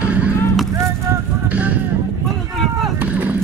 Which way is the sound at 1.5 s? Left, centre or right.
Right.